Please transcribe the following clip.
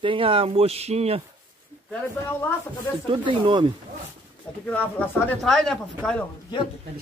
Tem a moxinha. Pera aí, o laço, a cabeça. Tudo tem nome. Tem que laçar de trás, né? Pra ficar aí, ó. Quieto.